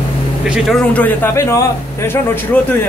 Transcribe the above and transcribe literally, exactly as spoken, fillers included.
Thì chỉ cho dùng cho ta bên nó, để sao nó chỉ lúa từ.